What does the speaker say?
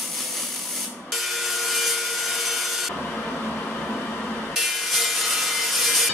(no speech)